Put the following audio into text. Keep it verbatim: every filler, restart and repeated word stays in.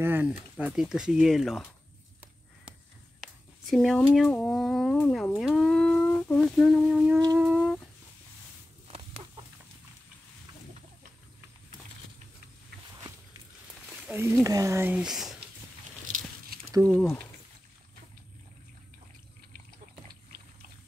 Yan, pati ito si Yellow. Si Meow Meow, oh, Meow Meow. Kumusta na Meow Meow? Ayun guys. Ito.